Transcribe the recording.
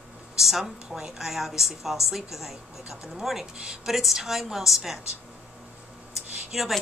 Some point I obviously fall asleep because I wake up in the morning, but it's time well spent. You know, by